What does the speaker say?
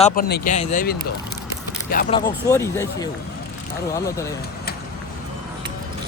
આપણને ક્યાંય જાવી ને તો કે આપણા કોઈક સોરી જાય છે એવું. સારું, હાલો તો.